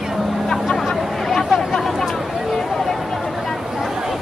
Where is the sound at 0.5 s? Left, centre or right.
Centre.